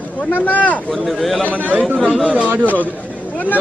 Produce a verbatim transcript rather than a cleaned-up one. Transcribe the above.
కొన్ని వేల మంది లోపల ఉన్నారు.